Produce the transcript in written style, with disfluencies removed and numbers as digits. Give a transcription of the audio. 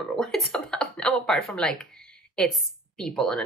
What it's about now, apart from like it's people on an